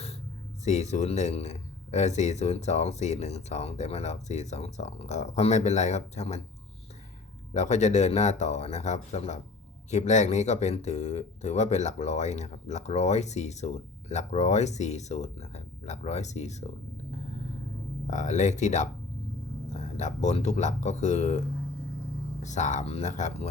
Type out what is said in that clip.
401 เออ402 412 แต่มันออก 422 ก็ไม่เป็นไรครับช่างมัน เราก็จะเดินหน้าต่อนะครับสำหรับคลิปแรกนี้ก็เป็นถือว่าเป็นหลักร้อยนะครับ หลักร้อยสี่สูตร หลักร้อยสี่สูตรนะครับ หลักร้อยสี่สูตรเลขที่ดับบนทุกหลักก็คือ 3 นะครับ